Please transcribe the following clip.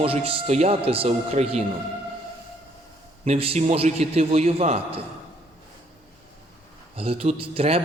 Можуть стояти за Україну, не всі можуть іти воювати. Але тут треба.